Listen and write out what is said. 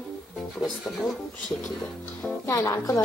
Burası da bu şekilde. Yani arkadaşlar.